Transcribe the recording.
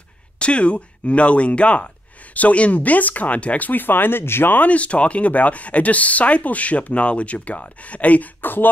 to knowing God. So in this context, we find that John is talking about a discipleship knowledge of God, a